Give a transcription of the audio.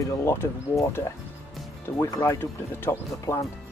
A lot of water to wick right up to the top of the plant.